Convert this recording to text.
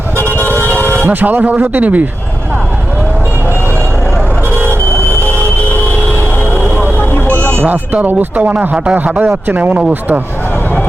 না সাদা সরস্বতী নিবি? রাস্তার অবস্থা মানে হাঁটা হাঁটা যাচ্ছে না এমন অবস্থা।